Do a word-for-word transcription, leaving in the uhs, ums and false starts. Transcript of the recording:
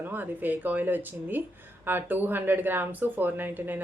అది fake oil వచ్చింది. ఆ two hundred grams four ninety nine.